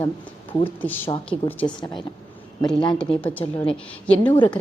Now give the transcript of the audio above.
పూర్తి షాక్కి గురిచేసిన వైనం. మరి ఇలాంటి నేపథ్యంలోనే ఎన్నో రకరకాల.